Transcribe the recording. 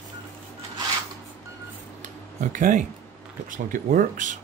Okay, looks like it works.